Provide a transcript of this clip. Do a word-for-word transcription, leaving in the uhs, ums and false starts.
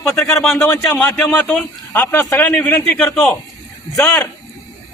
पत्रकार बांधवांच्या माध्यमातून आपल्या सगळ्यांनी विनंती करतो, जर.